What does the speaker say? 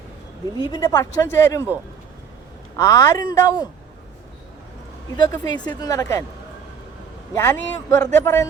ദിലീപിന്റെ പക്ഷം ചേരുമ്പോൾ ആരുണ്ടാവും ഇതൊക്കെ ഫേസ് ചെയ്ത് നടക്കാൻ? ഞാൻ ഈ വെറുതെ പറയുന്ന.